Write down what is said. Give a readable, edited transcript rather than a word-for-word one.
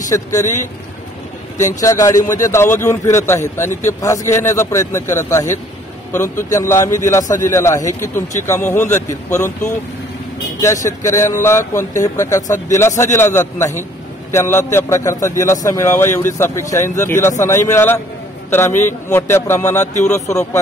शेतकरी त्यांच्या गाडीमध्ये दावा घेऊन फिरत आहेत आणि ते फास घेण्याचा प्रयत्न करत आहेत, परंतु त्यांना आम्ही दिलासा दिलेला आहे की तुमची कामं होऊन जातील, परंतु त्या शेतकऱ्यांना कोणत्याही प्रकारचा दिलासा दिला जात नाही. त्यांना त्या प्रकारचा दिलासा मिळावा एवढीच अपेक्षा आहे. जर दिलासा नाही मिळाला तर आम्ही मोठ्या प्रमाणात तीव्र स्वरूपात.